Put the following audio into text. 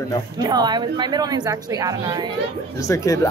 No. No, my middle name's actually Adonai. Just a kid.